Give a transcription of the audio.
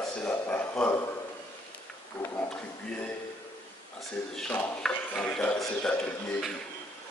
Passer la parole pour contribuer à ces échanges dans le cadre de cet atelier.